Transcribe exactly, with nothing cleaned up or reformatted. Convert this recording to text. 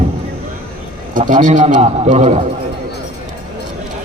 తనేనన్న త్వరగా.